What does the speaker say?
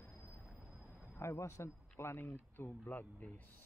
I wasn't planning to vlog this.